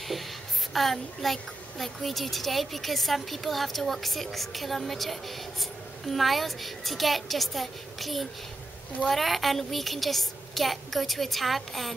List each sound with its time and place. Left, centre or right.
0.7 s a child's voice: centre